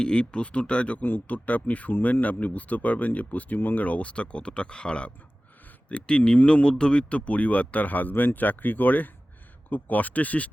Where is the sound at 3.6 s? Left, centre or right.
Left.